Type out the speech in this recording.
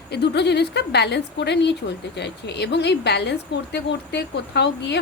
এই দুটো জিনিসকে ব্যালেন্স করে নিয়ে চলতে চাইছে এবং এই ব্যালেন্স করতে করতে কোথাও গিয়ে।